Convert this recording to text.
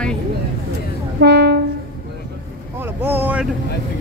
All aboard.